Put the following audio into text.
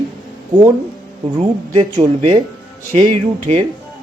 কোন রুট দিয়ে চলবে সেই রুটের।